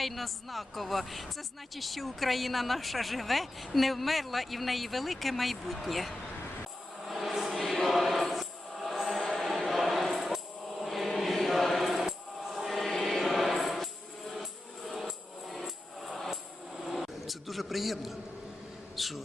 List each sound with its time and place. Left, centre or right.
0.0 s a man's voice: centre
7.0 s music: centre
16.0 s music: centre
16.8 s a sound: centre